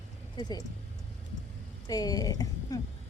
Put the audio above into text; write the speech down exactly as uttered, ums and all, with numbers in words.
Sí, sí. Te.